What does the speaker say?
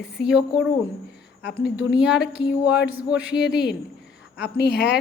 SEO করুন, আপনি দুনিয়ার কিওয়ার্ডস বসিয়ে দিন, আপনি।